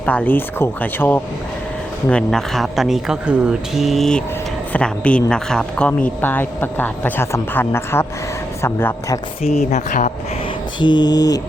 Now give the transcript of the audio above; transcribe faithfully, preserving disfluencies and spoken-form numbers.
ปารีสขู่กระโชก เงินนะครับ ตอนนี้ก็คือที่สนามบินนะครับ ก็มีป้ายประกาศประชาสัมพันธ์นะครับสำหรับแท็กซี่นะครับ ที่